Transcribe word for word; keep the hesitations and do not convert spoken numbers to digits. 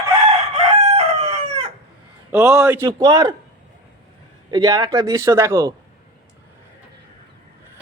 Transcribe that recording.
ওই চুপ কর। এই যে আর একটা দৃশ্য দেখো।